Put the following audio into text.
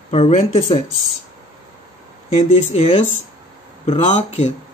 Parenthesis. And this is bracket.